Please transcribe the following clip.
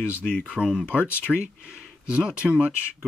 Is the chrome parts tree. There's not too much